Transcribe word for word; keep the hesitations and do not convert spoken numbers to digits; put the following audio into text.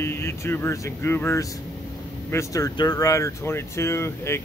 YouTubers and goobers. Mister Dirt Rider twenty-two,